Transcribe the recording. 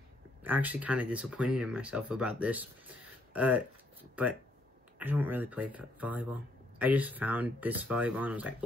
Actually kind of disappointed in myself about this. But I don't really play volleyball. I just found this volleyball and I was like,